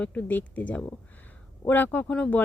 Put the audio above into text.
একটু দেখতে যাব। ওরা কখনো।